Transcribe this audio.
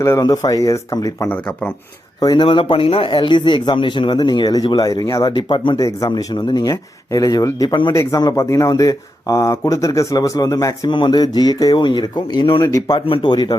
சிலர் வந்து 5 years complete பண்ணதுக்கப்புறம். ஸோ இந்த மாதிரிலாம் பண்ணிங்கன்னா எல்டிசி எக்ஸாமினேஷன் வந்து நீங்கள் எலிஜிபிள் ஆயிருவீங்க. அதாவது டிபார்ட்மெண்ட் எக்ஸாமினேஷன் வந்து நீங்கள் எலிஜிபிள். டிபார்ட்மெண்ட் எக்ஸாமில் பார்த்தீங்கன்னா வந்து கொடுத்துருக்க சிலபஸில் வந்து மேக்ஸிமம் வந்து ஜிகேவும் இருக்கும். இன்னொன்று டிபார்ட்மெண்ட் ஓரியன்ட்.